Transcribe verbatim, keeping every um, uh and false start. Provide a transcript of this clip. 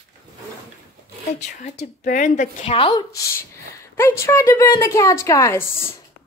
They tried to burn the couch. They tried to burn the couch, guys.